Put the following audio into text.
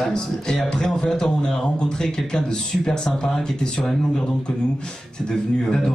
Et après, en fait, on a rencontré quelqu'un de super sympa qui était sur la même longueur d'onde que nous. C'est devenu.